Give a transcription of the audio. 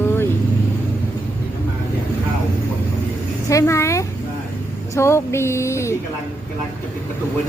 ย นี่น้ำมาเนี่ยข้าวหมดพอดี ใช่ไหม ใช่ โชคดี เมื่อกี้กำลังจะปิดประตูไว้